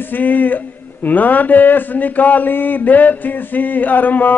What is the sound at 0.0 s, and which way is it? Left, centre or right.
Speech, left.